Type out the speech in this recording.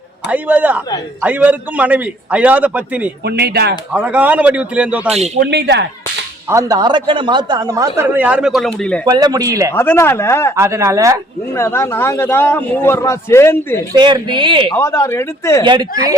ஐவருக்கும் மனைவி, அழியாத பத்தினி. உண்மைதான். அழகான வடிவத்திலே இருந்தோ தானே. உண்மைதான். அந்த அரக்கனை அந்த மாத்தரக்கனை யாருமே கொல்ல முடியல. கொல்ல முடியல. அதனால உன்னதான் நாங்க தான் மூவர்லாம் சேர்ந்து அவதாரம் எடுத்து.